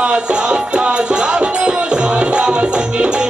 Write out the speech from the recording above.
శాస్తా శాస్తా శాస్తా సన్నిధి.